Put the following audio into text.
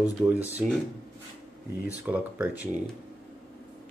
Os dois assim. Isso, coloca pertinho.